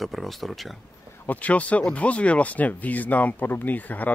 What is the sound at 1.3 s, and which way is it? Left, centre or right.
Speech, left.